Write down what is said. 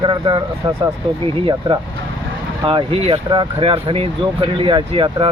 अर्थ असा असतो की ही यात्रा खऱ्या अर्थाने जो करेल याची यात्रा.